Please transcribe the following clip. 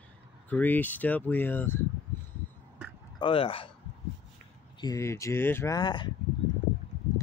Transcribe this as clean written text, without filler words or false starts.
Greased up wheels. Oh yeah. Get it just right.